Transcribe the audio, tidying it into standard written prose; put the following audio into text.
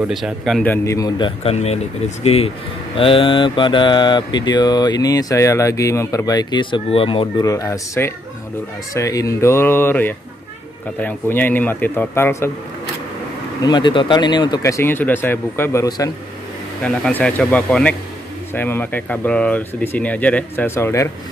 Disehatkan dan dimudahkan milik rezeki. Pada video ini saya lagi memperbaiki sebuah modul AC indoor ya. Kata yang punya ini mati total. Ini mati total. Ini untuk casingnya sudah saya buka barusan dan akan saya coba connect. Saya memakai kabel di sini aja deh, saya solder.